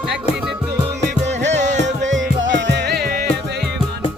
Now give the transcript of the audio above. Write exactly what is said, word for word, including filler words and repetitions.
একদিন তুমি রে বেঈমান। রে বেঈমান।